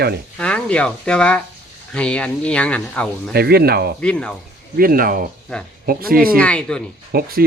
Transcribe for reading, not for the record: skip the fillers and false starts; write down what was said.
นี่ หางเดียว แต่ว่าให้อันอีหยังอันเอาไหม ให้วิ่นเอา วิ่นเอา วิ่นเอา เออ 644 มันง่ายๆ ตัวนี้ 64